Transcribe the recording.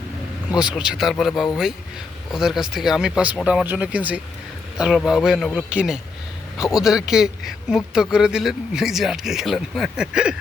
গোছ করছে। তারপরে বাবু ভাই ওদের কাছ থেকে, আমি 5 মোটা আমার জন্য কিনছি, তারপর বাবু ভাই অন্যগুলো কিনে ওদেরকে মুক্ত করে দিলেন, নিজে আটকে গেলেন।